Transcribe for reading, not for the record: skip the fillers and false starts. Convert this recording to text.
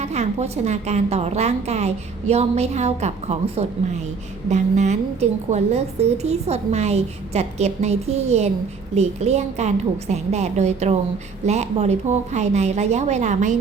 ทางโภชนาการต่อร่างกายย่อมไม่เท่ากับของสดใหม่ ดังนั้นจึงควรเลือกซื้อที่สดใหม่ จัดเก็บในที่เย็น หลีกเลี่ยงการถูกแสงแดดโดยตรง และบริโภคภายในระยะเวลาไม่